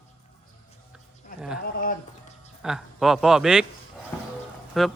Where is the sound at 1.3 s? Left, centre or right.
Left.